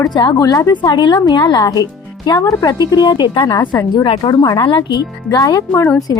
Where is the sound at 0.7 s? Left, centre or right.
Left.